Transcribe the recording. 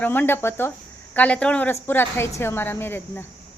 મંડપ હતો. કાલે 3 વર્ષ પૂરા થાય છે અમારા મેરેજના.